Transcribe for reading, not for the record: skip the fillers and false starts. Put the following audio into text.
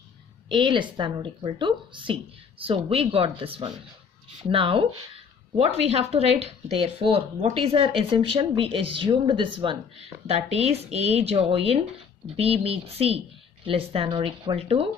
A less than or equal to C. So we got this one. Now what we have to write? Therefore, what is our assumption? We assumed this one, that is A join B meet C less than or equal to.